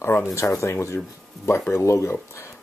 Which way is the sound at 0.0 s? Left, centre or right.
Left.